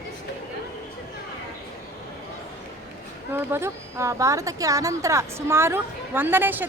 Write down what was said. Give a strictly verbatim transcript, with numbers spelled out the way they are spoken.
ನೋಡ್ಬೋದು. ಆ, ಭಾರತಕ್ಕೆ ಆನಂತರ ಸುಮಾರು ಒಂದನೇ.